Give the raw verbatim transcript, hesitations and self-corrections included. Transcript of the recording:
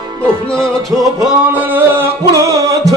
Nohna topanı.